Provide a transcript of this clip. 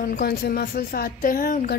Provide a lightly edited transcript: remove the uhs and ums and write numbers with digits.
कौन कौन से मसल्स आते हैं उनका।